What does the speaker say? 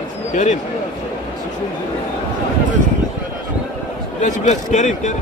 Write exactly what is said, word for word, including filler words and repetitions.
كريم بلاتي بلاتي كريم كريم.